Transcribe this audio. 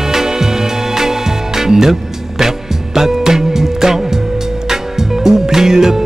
Ne perds pas ton temps, oublie le.